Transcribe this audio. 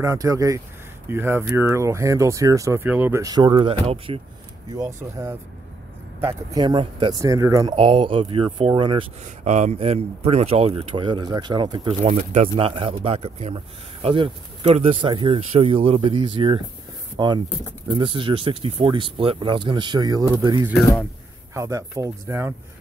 Down tailgate. You have your little handles here, so if you're a little bit shorter, that helps you. You also have backup camera, that's standard on all of your 4Runners, and pretty much all of your Toyotas. Actually, I don't think there's one that does not have a backup camera. I was gonna go to this side here and show you a little bit easier on, and this is your 60-40 split, but I was gonna show you a little bit easier on how that folds down.